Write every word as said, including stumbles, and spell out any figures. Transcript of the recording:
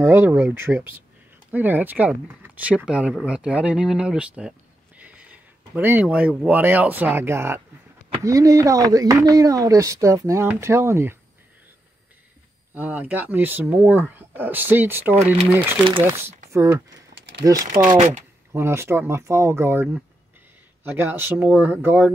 Our other road trips. Look at that, it's got a chip out of it right there. I didn't even notice that. But anyway, what else I got? You need all that. You need all this stuff now, I'm telling you. I uh, got me some more uh, seed starting mixture. That's for this fall when I start my fall garden. I got some more garden.